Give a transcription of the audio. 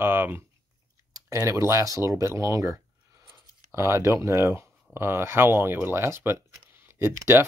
And it would last a little bit longer. I don't know how long it would last, but it